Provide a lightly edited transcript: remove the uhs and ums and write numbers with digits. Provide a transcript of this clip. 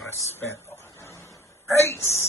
Respeto. Peace!